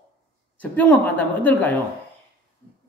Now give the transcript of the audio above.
젖병만 빤다면 어떨까요?